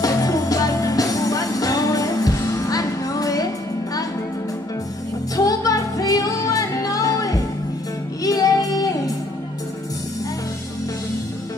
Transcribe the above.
Too bad for you, I know it. I know it. I'm too bad for you, I know it. Yeah, yeah.